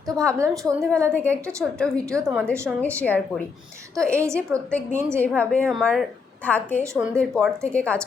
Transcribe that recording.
তো ভাবলাম সন্ধেবেলা থেকে একটা ছোট্ট ভিডিও তোমাদের সঙ্গে শেয়ার করি। তো এই যে প্রত্যেক দিন যেভাবে আমার থাকে সন্ধ্যের পর থেকে কাজ।